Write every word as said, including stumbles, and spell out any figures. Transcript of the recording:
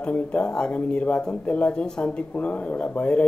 प्राथमिकता आगामी निर्वाचन, त्यसलाई चाहिँ शान्तिपूर्ण एउटा भयरहित।